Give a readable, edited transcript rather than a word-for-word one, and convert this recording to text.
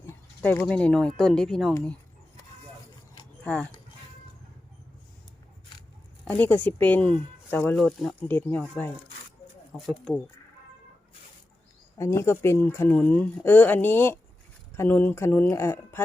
ได้บ่แม่นน้อยๆต้นเด้พี่น้องนี่ ค่ะ อันนี้ก็สิเป็นสวรสเนาะเด็ดยอดไว้ ออกไปปลูก อันนี้ก็เป็นขนุน เออ อันนี้ ขนุน